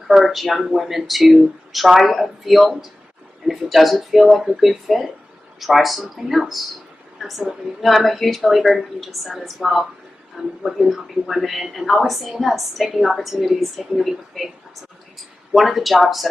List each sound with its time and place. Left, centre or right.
0.1 s a woman's voice: centre
15.5 s a woman's voice: centre